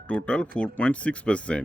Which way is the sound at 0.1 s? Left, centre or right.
Left.